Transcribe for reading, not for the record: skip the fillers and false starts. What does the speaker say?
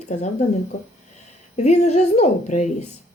Сказав Данилко. Він уже знову приріс.